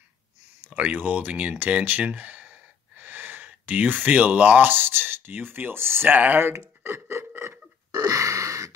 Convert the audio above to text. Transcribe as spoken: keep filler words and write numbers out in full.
Are you holding in tension? Do you feel lost? Do you feel sad?